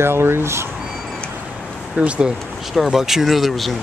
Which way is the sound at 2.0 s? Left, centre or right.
Right.